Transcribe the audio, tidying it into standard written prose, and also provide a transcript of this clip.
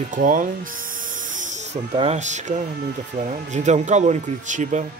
Collins, fantástica, muito aflorada. Gente, tá um calor em Curitiba.